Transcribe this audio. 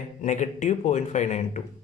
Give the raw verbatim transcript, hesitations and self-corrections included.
Negative point five nine two.